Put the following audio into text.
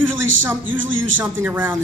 Usually use something around.